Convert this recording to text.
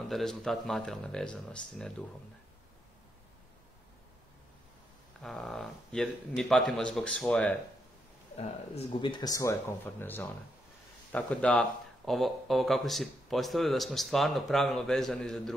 Onda rezultat materijalne vezanosti, ne duhovne. Jer mi patimo zbog gubitka svoje komfortne zone. Tako da, ovo kako si postavio, da smo stvarno pravilno vezani za